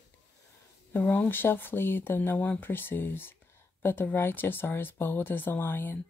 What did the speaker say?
The wrong shall flee, though no one pursues, but the righteous are as bold as a lion.